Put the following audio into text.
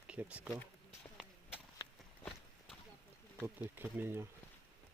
Kiepsko. Po tych kamieniach.